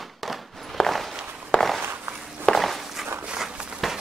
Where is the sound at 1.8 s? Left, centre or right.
Right.